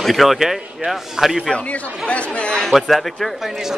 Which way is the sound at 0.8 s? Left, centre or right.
Right.